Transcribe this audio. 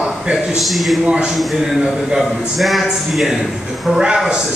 That you see in Washington and other governments. That's the enemy, the paralysis.